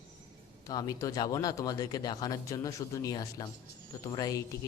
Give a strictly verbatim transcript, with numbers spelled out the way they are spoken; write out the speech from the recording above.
তো আমি তো যাব না, তোমাদেরকে দেখানোর জন্য শুধু নিয়ে আসলাম। তো তোমরা এই টিকিট।